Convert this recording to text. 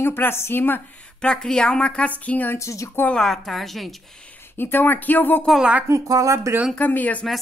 Pra cima, pra criar uma casquinha antes de colar, tá, gente? Então, aqui eu vou colar com cola branca mesmo.